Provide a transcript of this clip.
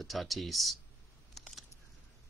Tatis.